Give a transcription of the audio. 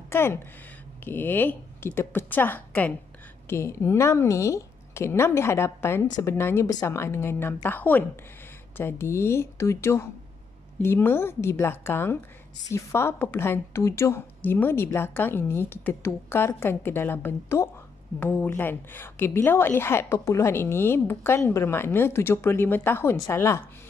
Kan? Okey, kita pecahkan. Okey, 6 ni, okey, 6 di hadapan sebenarnya bersamaan dengan 6 tahun. Jadi, 7 5 di belakang, sifar perpuluhan 75 di belakang ini kita tukarkan ke dalam bentuk bulan. Okey, bila awak lihat perpuluhan ini bukan bermakna 75 tahun, salah.